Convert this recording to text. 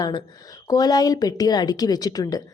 കോലായിൽ പെട്ടികൾ അടുക്കി വെച്ചിട്ടുണ്ട്.